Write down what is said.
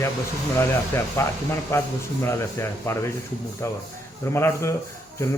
या बसेस मिळाल्या असत्या, किमान 5 बसेस मिळाल्या असत्या पाडव्याच्या शुभ मुहूर्तावर, तर मला वाटतं.